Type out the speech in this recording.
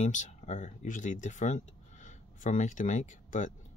Names are usually different from make to make, but